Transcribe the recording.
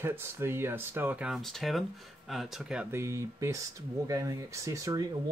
Kits, the Stoic Arms Tavern, took out the Best Wargaming Accessory award.